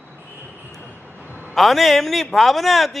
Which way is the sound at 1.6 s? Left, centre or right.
Centre.